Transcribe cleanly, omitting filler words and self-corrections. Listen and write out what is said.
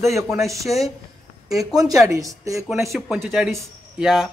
1939 ते 1945 या.